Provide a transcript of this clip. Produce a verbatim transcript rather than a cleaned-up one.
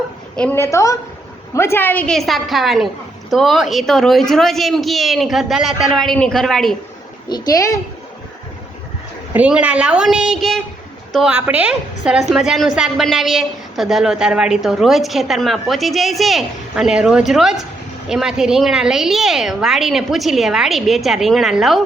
એમને તો મજા આવી ગઈ શાક ખાવાની. તો એ તો રોજ રોજ એમ કહે એની ઘર દલા તલવાડીની ઘરવાળી એ કે રીંગણા લાવો ને એ કે તો આપણે સરસ મજાનું શાક બનાવીએ. તો દલો તરવાડી તો રોજ ખેતરમાં પહોંચી જાય છે અને રોજ રોજ એમાંથી રીંગણા લઈ લે, વાડીને પૂછી લે, વાડી બે ચાર રીંગણા લઉં.